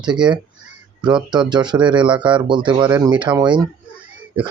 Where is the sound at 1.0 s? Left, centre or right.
Centre.